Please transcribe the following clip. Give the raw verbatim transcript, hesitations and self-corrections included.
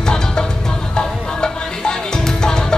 (no speech)